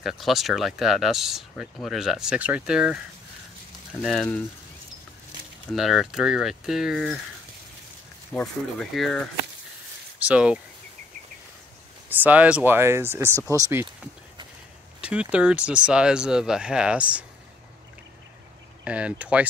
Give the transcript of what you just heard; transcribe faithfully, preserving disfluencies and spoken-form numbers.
A cluster like that. That's right, what is that, six right there? And then another three right there. More fruit over here. So size wise, it's supposed to be two thirds the size of a Hass and twice.